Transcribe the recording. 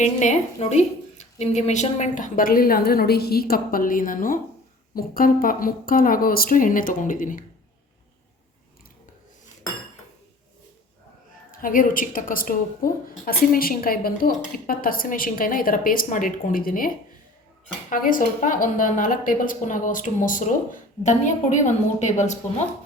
ಎಣ್ಣೆ ನೋಡಿ, ನಿಮಗೆ ಮೆಷರ್ಮೆಂಟ್ ಬರಲಿಲ್ಲ ಅಂದರೆ ನೋಡಿ, ಈ ಕಪ್ಪಲ್ಲಿ ನಾನು ಮುಕ್ಕಾಲಾಗುವಷ್ಟು ಎಣ್ಣೆ ತೊಗೊಂಡಿದ್ದೀನಿ. ಹಾಗೆ ರುಚಿಗೆ ತಕ್ಕಷ್ಟು ಉಪ್ಪು, ಹಸಿಮೆಣ್ಸಿನ್ಕಾಯಿ ಬಂದು 20 ಹಸಿಮೆಣ್ಸಿನ್ಕಾಯಿನ ಈ ಥರ ಪೇಸ್ಟ್ ಮಾಡಿ ಇಟ್ಕೊಂಡಿದ್ದೀನಿ. ಹಾಗೆ ಸ್ವಲ್ಪ ಒಂದು 4 ಟೇಬಲ್ ಸ್ಪೂನ್ ಆಗುವಷ್ಟು ಮೊಸರು, ಧನಿಯಾ ಪುಡಿ ಒಂದು 3 ಟೇಬಲ್ ಸ್ಪೂನು.